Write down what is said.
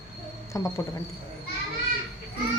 थांबा, फोटो काढते.